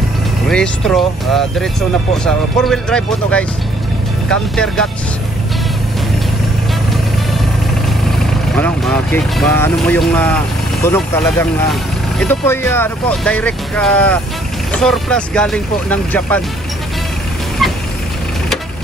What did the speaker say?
Rehistro, diretso na po sa 4-wheel drive po to guys. Canter guts. Ano, ano mo yung tunog talagang ito po ay ano po, direct surplus galing po ng Japan.